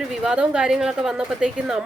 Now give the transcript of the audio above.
വിവാദവും കാര്യങ്ങളൊക്കെ വന്നപ്പോഴത്തേക്കും.